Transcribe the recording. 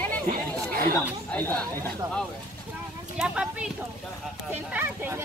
Sí, ahí estamos, ahí está, ahí está. Ya, papito, sentate.